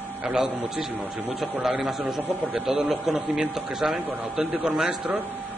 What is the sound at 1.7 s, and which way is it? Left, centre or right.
A man's voice, centre.